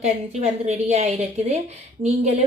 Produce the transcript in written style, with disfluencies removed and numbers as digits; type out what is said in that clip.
கஞ்சி வந்து ரெடியாக இருக்குது. நீங்களும்.